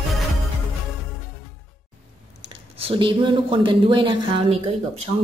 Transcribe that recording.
สวัสดีเพื่อนทุกคนกันด้วยนะคะวันนี้ก็อยู่กับช่อง